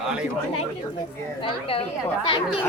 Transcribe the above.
Thank you.